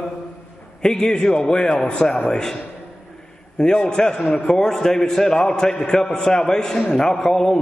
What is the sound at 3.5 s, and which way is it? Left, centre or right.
A man's voice, centre.